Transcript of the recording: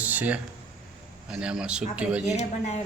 છે અને આમાં સૂકી ભાજી. બનાવેલો.